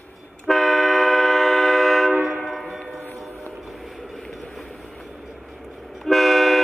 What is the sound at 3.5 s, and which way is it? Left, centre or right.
Vehicle, centre.